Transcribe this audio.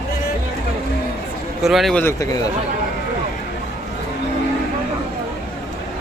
কোরবানি উপযুক্ত কিন্তু দর্শক।